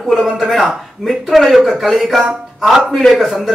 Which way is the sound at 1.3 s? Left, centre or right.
Centre.